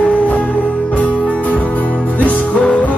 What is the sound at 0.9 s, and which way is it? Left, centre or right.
Music, left.